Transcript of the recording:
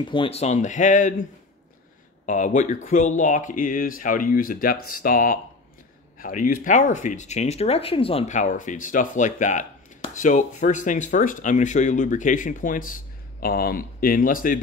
Points on the head, what your quill lock is, how to use a depth stop, how to use PowerFeeds, change directions on PowerFeeds, stuff like that. So first things first, I'm going to show you lubrication points. Unless they've